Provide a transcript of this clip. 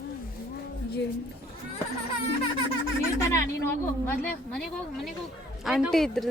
ಕೀರ್ತನ, ನೀನು ಹೋಗು ಮೊದ್ಲೇ, ಮನೆಗೆ ಹೋಗು, ಮನೆಗೆ ಹೋಗು. ಆಂಟಿ ಇದ್ರ.